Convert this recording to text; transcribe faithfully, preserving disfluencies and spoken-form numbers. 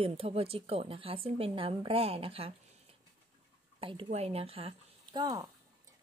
มโทโปจิโกะนะคะ ซึ่งเป็นน้ำแร่นะคะ ไปด้วยนะคะ ก็